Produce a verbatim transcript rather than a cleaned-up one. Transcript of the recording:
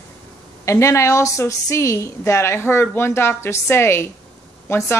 And then I also see that I heard one doctor say, once